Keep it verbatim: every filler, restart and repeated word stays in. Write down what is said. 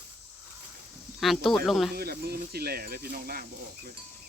หานตูดลงเลย มือละมือมันสิแหล่เลยพี่น้องล่างบ่ออกเลย